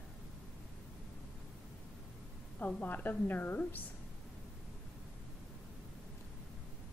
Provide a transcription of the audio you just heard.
A lot of nerves.